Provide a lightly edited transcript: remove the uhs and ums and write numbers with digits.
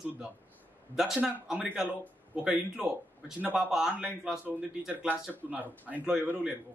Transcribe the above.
చూద్దాం. దక్షిణ అమెరికాలో ఒక ఇంట్లో ఒక చిన్న పాప ఆన్లైన్ క్లాస్లో ఉంది. టీచర్ క్లాస్ చెప్తున్నారు. ఆ ఇంట్లో ఎవరూ లేరు.